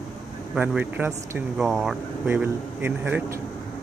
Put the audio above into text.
When we trust in God, we will inherit.